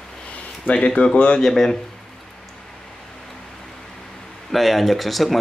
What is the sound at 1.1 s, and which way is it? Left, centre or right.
Speech, left.